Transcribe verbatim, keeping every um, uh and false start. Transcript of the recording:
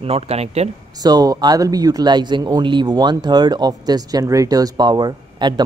not connected. So I will be utilizing only one third of this generator's power at the